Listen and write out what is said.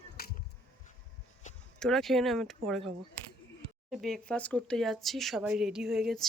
তোরা খেয়ে নে, আমি একটু পরে খাবো। ব্রেকফাস্ট করতে যাচ্ছি, সবাই রেডি হয়ে গেছি।